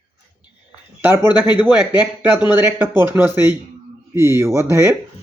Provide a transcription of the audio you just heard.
তারপর দেখাই দেবো একটা তোমাদের একটা প্রশ্ন আছে এই অধ্যায়ে।